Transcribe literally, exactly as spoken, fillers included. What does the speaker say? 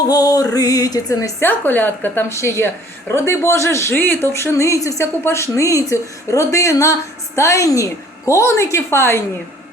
Говорить. І це не вся колядка, там ще є: роди, Боже, жито, пшеницю, всяку пашницю, роди на стайні, коники файні.